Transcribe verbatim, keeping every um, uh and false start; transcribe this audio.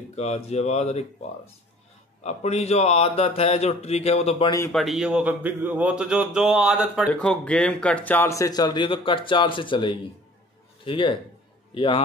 गाजियाबाद और एक पारस। अपनी जो आदत है, जो ट्रिक है, वो तो बनी पड़ी है, वो वो तो जो जो आदत पड़ी। देखो गेम कट चाल से चल रही है तो कट चाल से चलेगी, ठीक है। यहाँ।